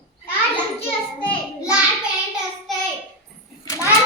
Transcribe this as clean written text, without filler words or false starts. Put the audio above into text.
लाल खुर्ची असते. लाल पॅन्ट असते. लाल.